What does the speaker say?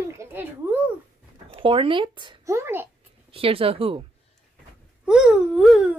Hornet? Hornet. Here's a who. Woo.